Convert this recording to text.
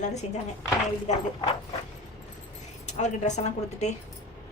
வந்து செஞ்சாங்க என் வீட்டுக்காருக்கு. அவருக்கு ட்ரெஸ் எல்லாம் கொடுத்துட்டு.